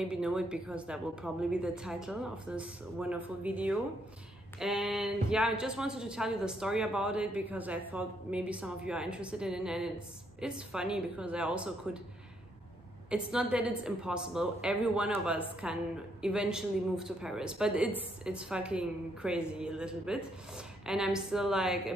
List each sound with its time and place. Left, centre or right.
0.0 s a woman's voice: centre
13.1 s a woman's voice: centre